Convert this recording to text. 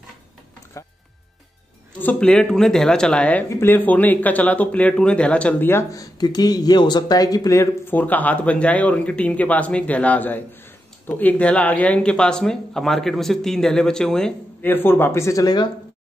दोस्तों प्लेयर 2 ने दहला चलाया है कि प्लेयर 4 ने एक का चला तो प्लेयर 2 ने दहला चल दिया, क्योंकि ये हो सकता है कि प्लेयर 4 का हाथ बन जाए और उनकी टीम के पास में एक दहला आ जाए। तो एक दहला आ गया इनके पास में। अब मार्केट में सिर्फ 3 दहले बचे हुए हैं। प्लेयर 4 वापस से चलेगा।